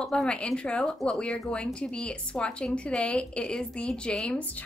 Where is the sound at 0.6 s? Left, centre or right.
Centre.